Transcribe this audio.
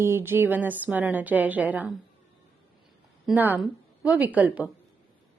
जीवन स्मरण जय जय राम. नाम व विकल्प.